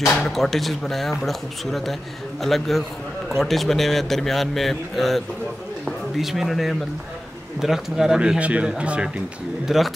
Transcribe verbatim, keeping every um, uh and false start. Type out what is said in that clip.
जो इन्होंने कॉटेजेस बनाया, बड़ा खूबसूरत है। अलग कॉटेज बने हुए हैं, दरमियान में, बीच में इन्होंने मतलब दरख्त वगैरह भी हैं, बड़े, हाँ, सेटिंग की। दरख्त।